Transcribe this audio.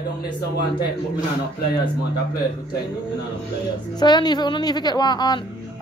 Down there so one tight, but me not no players, man. I play for 10, me not no players. So you don't need to get one on.